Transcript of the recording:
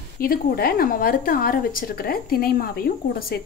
இது கூட நம்ம வறுத்து ஆற வச்சிருக்கிற திணை மாவையும் கூட சேர்த்து.